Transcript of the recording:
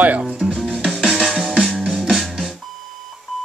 Ja.